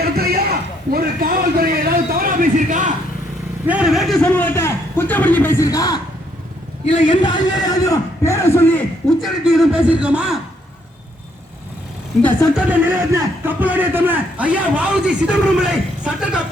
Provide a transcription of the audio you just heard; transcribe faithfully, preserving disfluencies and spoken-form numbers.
இடத்துலயும் ஒரு காவல்துறை ஏதாவது தவறா பேசியிருக்கா? வேற வேற்று சமூகத்தை குற்றப்படுத்தி பேசியிருக்கா? இல்ல எந்த அதிகாரியாவது பேரை சொல்லி உச்சரித்து எதுவும் பேசியிருக்கோமா? இந்த சட்டத்தை நிறைவேற்றின கப்பலோட்டிய தமிழ் ஐயா வ உ சி சிதம்பரம் பிள்ளை சட்டத்தை.